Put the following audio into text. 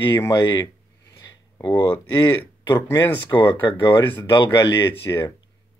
Мои. Вот. И туркменского, как говорится, долголетия.